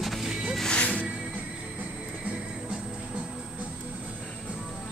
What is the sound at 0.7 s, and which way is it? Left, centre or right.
Music, left.